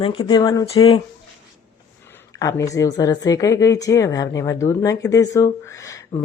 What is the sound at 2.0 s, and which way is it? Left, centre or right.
A woman's voice, centre.